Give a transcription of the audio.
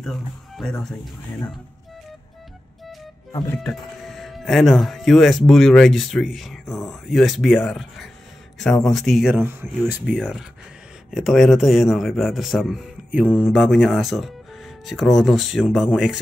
Ito, pakita ko sa inyo. Ayan o. Ah, baliktad. Ayan o, US Bully Registry. Oh, USBR. Kasama pang sticker, oh, USBR. Ito kay to, yan o, kay Brother Sam. Yung bago niya aso. Si Kronos, yung bagong